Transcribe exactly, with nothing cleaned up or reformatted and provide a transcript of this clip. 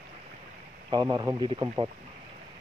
Almarhum Didi Kempot.